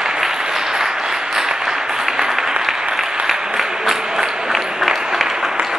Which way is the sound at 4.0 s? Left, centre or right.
Right.